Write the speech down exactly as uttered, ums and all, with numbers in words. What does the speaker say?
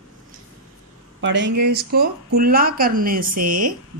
पढ़ेंगे इसको। कुल्ला करने से।